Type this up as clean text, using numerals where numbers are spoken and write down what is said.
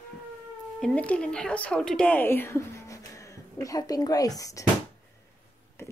In the Dillon household today, we have been graced. But